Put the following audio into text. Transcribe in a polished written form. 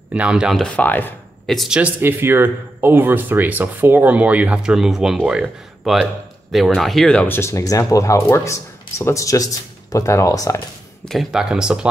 And now I'm down to 5. It's just if you're over 3, so 4 or more, you have to remove 1 warrior. But they were not here. That was just an example of how it works. So let's just put that all aside. Okay, back in the supply.